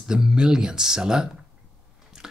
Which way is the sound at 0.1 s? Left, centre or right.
Centre.